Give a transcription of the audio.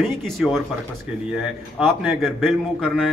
नहीं किसी और पर्पस के लिए है। आपने अगर बिल मूव करना है।